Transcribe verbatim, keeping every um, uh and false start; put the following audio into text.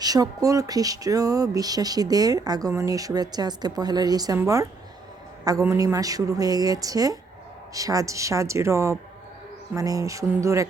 সকল খ্রিস্ট বিশ্বাসীদের আগমনী শুভেচ্ছা। আজকে পহেলা ডিসেম্বর, আগমনী মাস শুরু হয়ে গেছে। সাজ সাজ রব, মানে সুন্দর।